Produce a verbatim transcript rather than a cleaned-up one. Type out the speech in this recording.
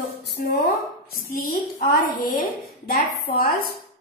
Snow, sleet or hail that falls.